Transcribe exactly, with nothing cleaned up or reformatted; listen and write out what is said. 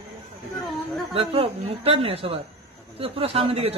পুরো মুখটা নেই সবার, তো পুরো সামনের দিকে।